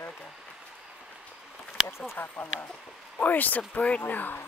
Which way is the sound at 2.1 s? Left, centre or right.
Left.